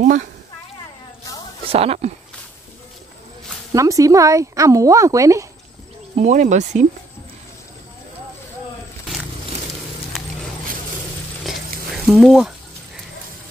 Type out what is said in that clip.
Mà sợ lắm. Nắm xím thôi. À múa quên đi. Múa này bảo xím. Mua.